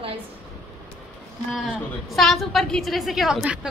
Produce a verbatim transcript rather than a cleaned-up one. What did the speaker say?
हाँ, सांस ऊपर खींचने से क्या होता है?